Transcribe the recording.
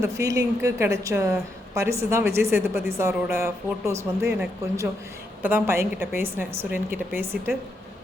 அந்த ஃபீலிங்க்கு கிடைச்ச பரிசு தான் விஜய் சேதுபதி சாரோட ஃபோட்டோஸ் வந்து எனக்கு கொஞ்சம் இப்போ தான் பையன்கிட்ட பேசினேன், சுரேன்கிட்ட பேசிட்டு.